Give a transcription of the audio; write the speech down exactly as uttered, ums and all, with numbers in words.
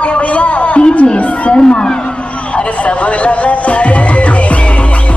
भैया। D J Sharma. अरे सब लगा।